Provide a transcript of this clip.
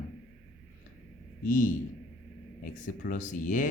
2 x 플러스 2의